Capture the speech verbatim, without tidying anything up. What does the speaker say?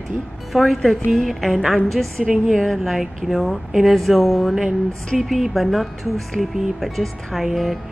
four thirty and I'm just sitting here like, you know, in a zone and sleepy, but not too sleepy, but just tired.